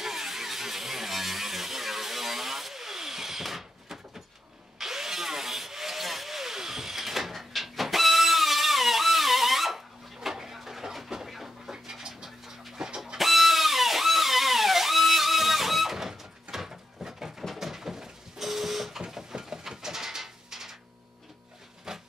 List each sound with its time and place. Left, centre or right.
0.0 s a sound: centre
11.7 s bird: centre
12.7 s chicken: centre
13.2 s music: centre
17.6 s printer: centre
21.9 s wood: centre